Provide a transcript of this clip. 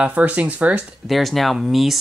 First things first, there's now Mii